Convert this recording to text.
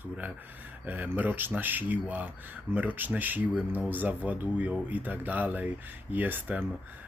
Które mroczna siła, mroczne siły mną zawładują i tak dalej. Jestem.